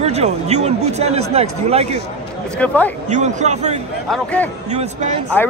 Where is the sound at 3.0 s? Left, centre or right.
Centre.